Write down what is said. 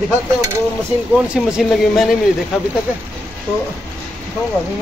दिखाते हैं आपको मशीन, कौन सी मशीन लगी, मैंने भी नहीं देखा अभी तक, तो दिखाऊंगा अभी।